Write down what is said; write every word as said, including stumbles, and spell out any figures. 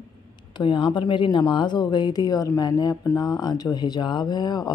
तो यहाँ पर मेरी नमाज़ हो गई थी और मैंने अपना जो हिजाब है।